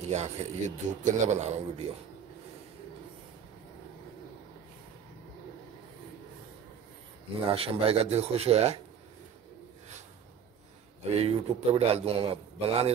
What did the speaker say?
ये आंखें, ये धूप के अंदर बना रहा हूँ वीडियो। हाशिम भाई का दिल खुश होया है। अब ये यूट्यूब पे भी डाल दूंगा मैं, बना नहीं।